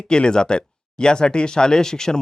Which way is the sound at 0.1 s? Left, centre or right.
Centre.